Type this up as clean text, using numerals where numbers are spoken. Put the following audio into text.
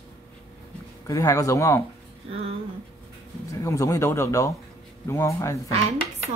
Cái thứ hai có giống không? Không. Không giống thì đâu được đâu. Đúng không? Hay phải 8.